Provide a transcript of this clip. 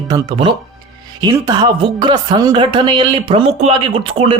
ಇದ್ದಂಥವನು. ಇಂತಹ ಉಗ್ರ ಸಂಘಟನೆಯಲ್ಲಿ ಪ್ರಮುಖವಾಗಿ ಗುರುತಿಸಿಕೊಂಡಿರುವ.